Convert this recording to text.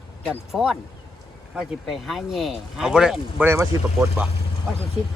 จอนฟ้อนว่าสิไปหาแหย่หา เอาบ่ได้ แล่น บ่ได้มาซีปรากฏบ่ ว่าสิซิด